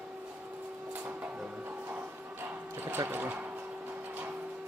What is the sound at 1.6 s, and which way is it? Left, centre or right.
Music, right.